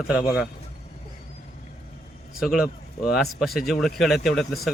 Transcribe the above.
जत्रा बघा, सगळं आसपासच्या जेवढं खेळ आहे तेवढ्यातलं सगळं.